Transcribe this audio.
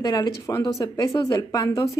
De la leche fueron 12 pesos, del pan 12.